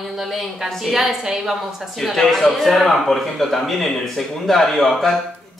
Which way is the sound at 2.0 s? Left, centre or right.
Centre.